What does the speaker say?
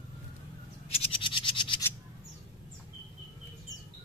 (no speech)